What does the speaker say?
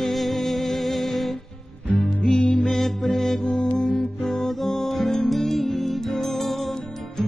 Y me pregunto dormido.